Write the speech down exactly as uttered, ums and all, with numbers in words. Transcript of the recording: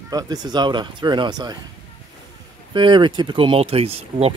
But this is Għawdex. It's very nice, eh? Very typical Maltese rock.